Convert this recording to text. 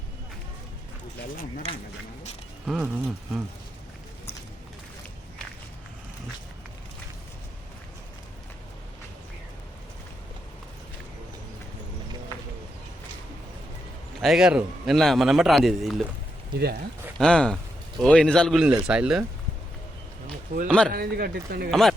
అయ్యగారు నిన్న మన ఎమ్మట రాంది ఇది ఇల్లు. ఇదే. ఓ ఎన్నిసార్లు గులింది తెలుసా ఇల్లు? అమర్. అమర్.